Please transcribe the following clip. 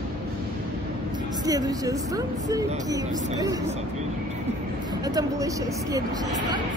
Следующая станция Киевская. А там была еще следующая станция.